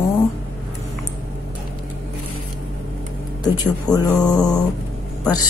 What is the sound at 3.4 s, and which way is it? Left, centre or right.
Speech, centre.